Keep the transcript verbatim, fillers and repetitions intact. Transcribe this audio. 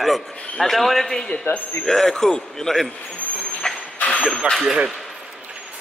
Look. I don't want to be in your dusty. Yeah, cool. You're not in. You can get the back of your head.